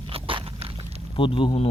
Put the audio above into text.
По двигуну.